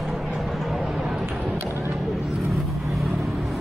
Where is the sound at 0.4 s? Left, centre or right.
Centre.